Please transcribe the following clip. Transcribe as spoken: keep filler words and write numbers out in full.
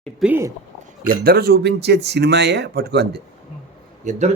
చెప్పి ఇద్దరు చూపించే సినిమాయే పట్టుకో అంతే. ఇద్దరు.